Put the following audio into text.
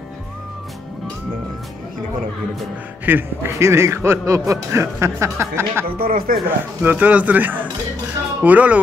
No, ginecólogo, ginecólogo. Ginecólogo. Señor, doctor obstetra. Doctor obstetra. Urólogo.